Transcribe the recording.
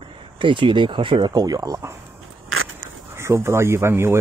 这距离可是够远了，说不到100米我。